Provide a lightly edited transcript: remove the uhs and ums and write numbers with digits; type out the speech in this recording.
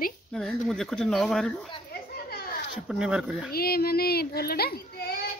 ନାଇଁ, ମୁଁ ଦେଖୁଛି ନ ବାହାରିବ, ସେପଟେ ନେଇ ବାହାର କରିବା। ଇଏ ମାନେ ଭଲଟା।